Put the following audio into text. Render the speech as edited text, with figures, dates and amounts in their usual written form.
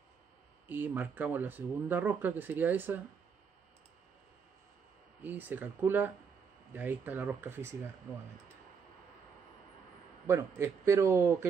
Y marcamos la segunda rosca, que sería esa, y se calcula, y ahí está la rosca física nuevamente. Bueno, espero que